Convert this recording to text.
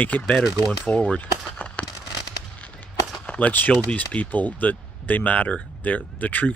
Make it better going forward. Let's show these people that they matter. They're the true.